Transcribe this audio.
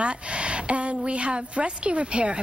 And we have Rescue Repair.